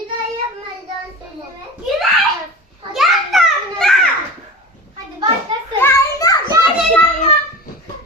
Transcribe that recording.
Bir daha yapmadan sözümü. Güney! Gel. Hadi başlasın. Gel. Gel.